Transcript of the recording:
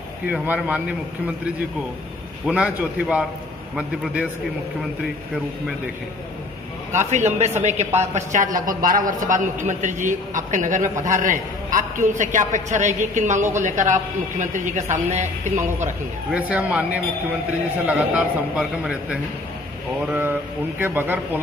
कि हमारे माननीय मुख्यमंत्री जी को पुनः चौथी बार मध्य प्रदेश के मुख्यमंत्री के रूप में देखें। काफी लंबे समय के पश्चात लगभग 12 वर्ष बाद मुख्यमंत्री जी आपके नगर में पधार रहे हैं। आपकी उनसे क्या अपेक्षा रहेगी? किन मांगों को लेकर आप मुख्यमंत्री जी के सामने किन मांगों को रखेंगे? वैसे हम माननीय मुख्यमंत्री जी से लगातार संपर्क में रहते हैं और उनके बगैर।